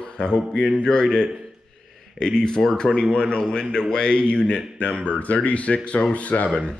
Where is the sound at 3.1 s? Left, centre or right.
Centre.